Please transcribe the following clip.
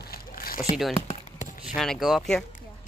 What's she doing? She's trying to go up here? Yeah.